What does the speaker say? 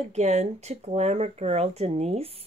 Again to Glamour Girl Denise.